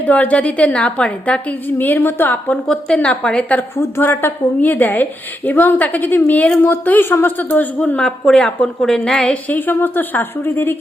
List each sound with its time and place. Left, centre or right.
0.0 s a woman's voice: left
2.0 s a woman's voice: left
2.6 s a woman's voice: centre
3.8 s a woman's voice: left
8.0 s a woman's voice: centre; by 10.8 s left